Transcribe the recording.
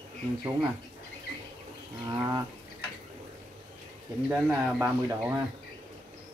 Nghiêng xuống nè. Chỉnh đến 30 độ ha.